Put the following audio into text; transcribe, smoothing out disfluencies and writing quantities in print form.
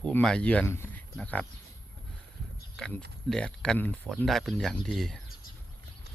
ผู้มาเยือนนะครับ กันแดดกันฝนได้เป็นอย่างดี